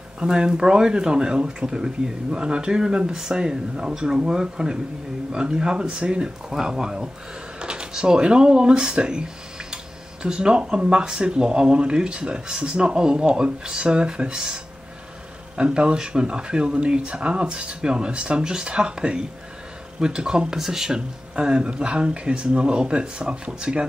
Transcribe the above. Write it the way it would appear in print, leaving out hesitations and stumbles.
And I embroidered on it a little bit with you, and I do remember saying that I was going to work on it with you, and you haven't seen it for quite a while. So in all honesty, there's not a massive lot I want to do to this. There's not a lot of surface embellishment I feel the need to add, to be honest. I'm just happy with the composition of the hankies and the little bits that I've put together.